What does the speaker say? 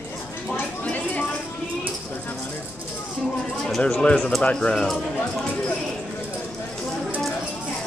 And there's Liz in the background.